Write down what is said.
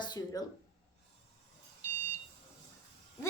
Basıyorum. Ve